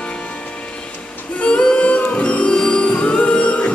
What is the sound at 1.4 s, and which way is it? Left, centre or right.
Music, centre.